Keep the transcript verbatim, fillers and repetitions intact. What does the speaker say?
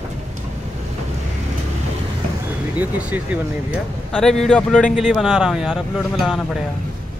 Video किस चीज़ की बन रही है भैया? अरे वीडियो अपलोडिंग के लिए बना रहा हूँ यार, अपलोड में लगाना पड़ेगा।